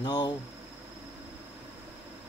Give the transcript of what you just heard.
No.